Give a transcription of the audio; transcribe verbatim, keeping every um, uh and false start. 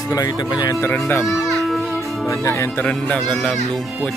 Sekolah kita banyak yang terendam. Banyak yang terendam dalam lumpur.